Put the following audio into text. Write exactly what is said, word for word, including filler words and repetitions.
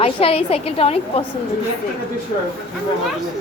আয়শার এই সাইকেলটা অনেক পছন্দ হয়েছে।